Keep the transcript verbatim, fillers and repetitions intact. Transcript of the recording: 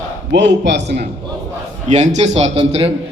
व उपासना यांचे स्वातंत्र्य.